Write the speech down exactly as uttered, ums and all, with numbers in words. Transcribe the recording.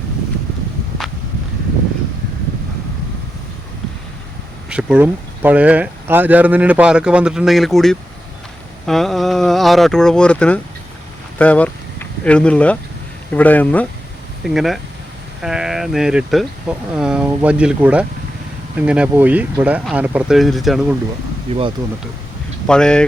പക്ഷെ ഇപ്പോഴും പഴയ ആചാരം തന്നെയാണ്. പാലൊക്കെ വന്നിട്ടുണ്ടെങ്കിൽ കൂടി ആറാട്ടുപുഴ പൂരത്തിന് തേവർ എഴുന്നള്ളുക ഇവിടെ നിന്ന് ഇങ്ങനെ നേരിട്ട് വഞ്ചിയിൽ കൂടെ ഇങ്ങനെ പോയി ഇവിടെ ആനപ്പുറത്ത് എഴുന്നള്ളിച്ചാണ് കൊണ്ടുപോവുക. ഈ ഭാഗത്ത് വന്നിട്ട് പഴയ.